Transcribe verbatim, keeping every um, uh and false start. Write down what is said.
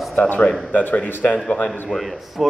That's right. That's right. He stands behind his word. Yes.